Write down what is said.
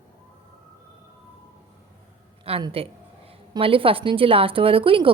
అంతే. మళ్ళీ ఫస్ట్ నుంచి లాస్ట్ వరకు ఇంకో.